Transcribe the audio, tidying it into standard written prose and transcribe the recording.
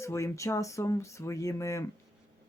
Своїм часом, своїми.